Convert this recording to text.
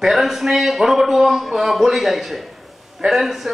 પેરેન્ટ્સને ઘણું બધું આમ બોલી જાય છે પેરેન્ટ્સ.